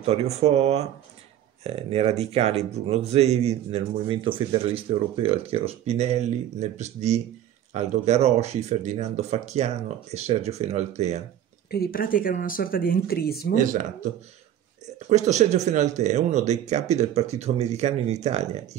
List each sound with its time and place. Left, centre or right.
0.0 s speech: right
11.7 s speech: left
15.0 s speech: right